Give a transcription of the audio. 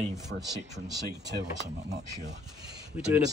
For a Citroen C2 or something, I'm not sure. We're doing a